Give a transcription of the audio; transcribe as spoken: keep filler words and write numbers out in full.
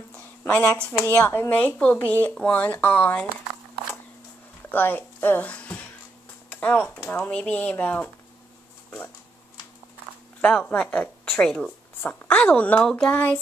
My next video I make will be one on, like, ugh, I don't know, maybe about, about my uh, trade something. I don't know, guys.